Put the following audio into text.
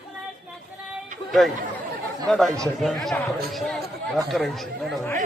டேய், என்னடா ஐஸ் இது? சக்கரை ஐஸ், சக்கரை ஐஸ், என்னடா?